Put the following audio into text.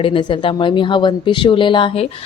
नसेल, त्यामुळे मी हा वन पीस शिवलेला आहे.